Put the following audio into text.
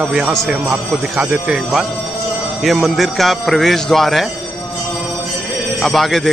अब यहाँ से हम आपको दिखा देते हैं एक बार, ये मंदिर का प्रवेश द्वार है। अब आगे।